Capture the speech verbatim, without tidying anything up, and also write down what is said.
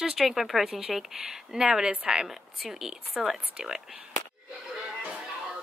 Just drank my protein shake. Now it is time to eat, so let's do it.